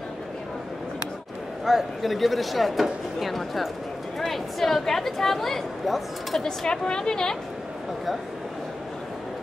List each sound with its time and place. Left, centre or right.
1.6 s speech: centre
6.4 s a woman's voice: centre